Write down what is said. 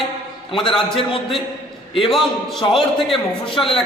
আমাদের রাজ্যের মধ্যে এবং শহর থেকে মফস্বল এলাকা।